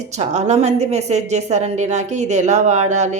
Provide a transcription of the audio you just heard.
చాలామంది మెసేజ్ చేశారండి నాకు, ఇది ఎలా వాడాలి.